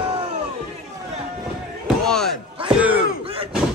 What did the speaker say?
1, 2.